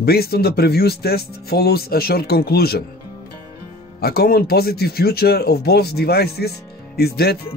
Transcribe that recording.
Based on the previous test follows a short conclusion. A common positive feature of both devices is that